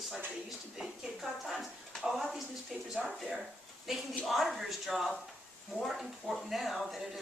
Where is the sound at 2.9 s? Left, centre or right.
Centre.